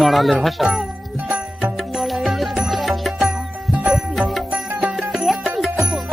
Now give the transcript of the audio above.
নড়াইলের ভাষা।